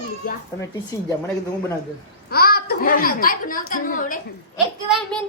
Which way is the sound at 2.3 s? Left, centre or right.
Left.